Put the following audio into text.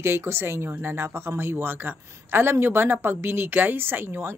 Ko sa inyo na napakamahiwaga. Alam nyo ba na pag binigay sa inyo ang